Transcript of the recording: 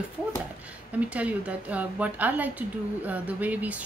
Before that, let me tell you that what I like to do, the way we